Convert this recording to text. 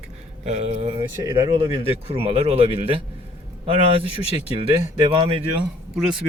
şeyler olabildi, kurumalar olabildi. Arazi şu şekilde devam ediyor. Burası.